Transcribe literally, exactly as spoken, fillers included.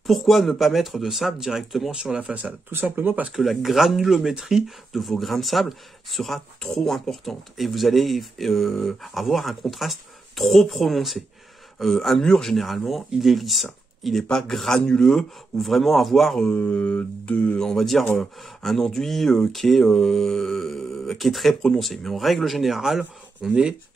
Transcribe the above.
Pourquoi ne pas mettre de sable directement sur la façade? Tout simplement parce que la granulométrie de vos grains de sable sera trop importante et vous allez euh, avoir un contraste trop prononcé. Euh, un mur, généralement, il est lisse. Il n'est pas granuleux ou vraiment avoir euh, de, on va dire, euh, un enduit euh, qui est, euh, qui est très prononcé. Mais en règle générale, on est